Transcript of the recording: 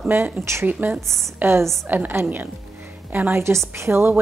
And treatments as an onion, and I just peel away.